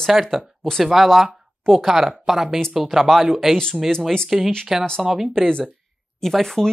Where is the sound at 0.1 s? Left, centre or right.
Centre.